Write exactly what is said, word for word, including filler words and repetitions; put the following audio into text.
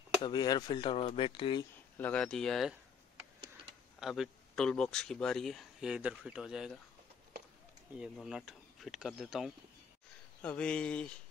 अभी air filter और battery लगा दिया है। अभी टूल बॉक्स की बारी है, ये इधर फिट हो जाएगा। ये दो नट फिट कर देता हूँ। अभी।